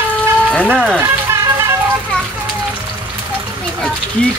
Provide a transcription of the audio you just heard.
है ना? की।